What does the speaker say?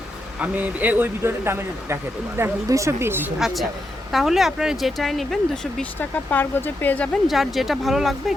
আমি ওই ভিডিওতে দামে দেখিয়ে দেবো। দেখেন 220। আচ্ছা, তাহলে আপনারা যেটাই নেবেন 220 টাকা পার গজে পেয়ে যাবেন। যার যেটা ভালো লাগবে।